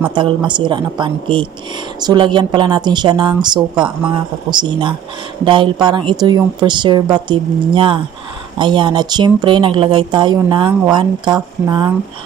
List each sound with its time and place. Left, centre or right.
0.1 s a woman's voice: centre